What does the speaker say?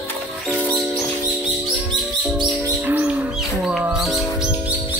우와.